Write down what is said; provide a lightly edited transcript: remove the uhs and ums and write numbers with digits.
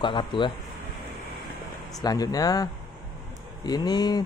Buka kartu ya. Selanjutnya ini.